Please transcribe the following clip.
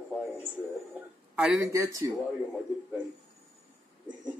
Fine, sir. I didn't get you. How are you, my good friend?